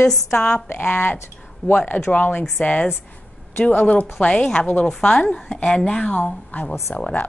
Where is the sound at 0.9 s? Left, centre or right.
Left.